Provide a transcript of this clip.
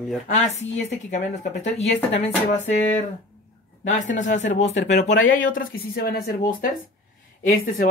Ah, sí, este hay que cambiar los capacitores. Y este también se va a hacer... No, este no se va a hacer booster, pero por ahí hay otros que sí se van a hacer boosters. Este se va